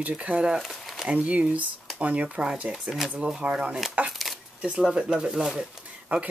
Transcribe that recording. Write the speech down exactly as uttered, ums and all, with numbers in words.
To cut up and use on your projects. It has a little heart on it. Ah, just love it, love it, love it. Okay.